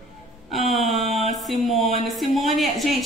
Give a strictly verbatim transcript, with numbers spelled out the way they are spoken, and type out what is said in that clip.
Ah, Simone. Simone, gente,